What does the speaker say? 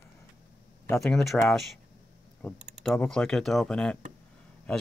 Nothing in the trash. We'll double click it to open it. As